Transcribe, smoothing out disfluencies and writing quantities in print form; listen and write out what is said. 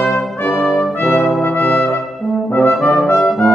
(no speech)